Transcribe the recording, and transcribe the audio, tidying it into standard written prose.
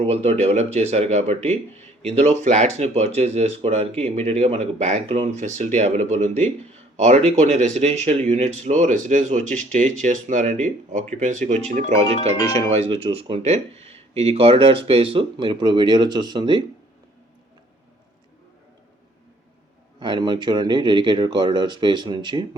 అప్రూవల్తో develop చేశారు కాబట్టి ఇందులో ఫ్లాట్స్ని పర్చేస్ చేసుకోవడానికి ఇమీడియట్గా మనకు bank loan facility available ఉంది. ఆల్రెడీ కొన్ని రెసిడెన్షియల్ యూనిట్స్లో రెసిడెన్స్ వచ్చి స్టే చేస్తున్నారండి. ఆక్యుపెన్సీకి వచ్చింది. ప్రాజెక్ట్ కండిషన్ వైజ్గా చూసుకుంటే ఇది కారిడార్ స్పేస్ మీరు ఇప్పుడు వీడియోలో చూస్తుంది. అండ్ మనకి చూడండి, dedicated corridor space నుంచి.